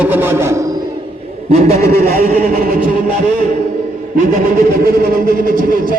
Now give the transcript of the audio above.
ఒక మాట, ఇంతమంది నాయకులు మనం వచ్చి ఉన్నారు, ఇంతమంది పెద్దలు మనందరికీ వచ్చి.